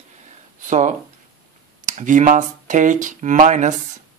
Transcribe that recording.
So we must take minus.